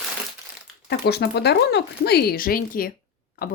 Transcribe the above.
Також на подарунок, ну і Женьки.